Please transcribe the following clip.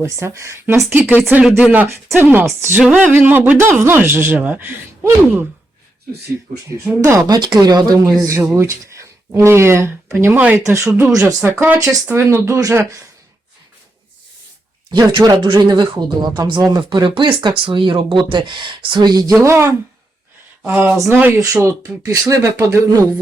Наскільки ця людина, це в нас живе, він, мабуть, да, в нас же живе. Ну, Сусід пошти що. Да, батьки рядом живуть. І розумієте, що дуже все качественно, дуже. Я вчора дуже й не виходила там з вами в переписках, свої роботи, свої діла. А знаю, що пішли ми ну,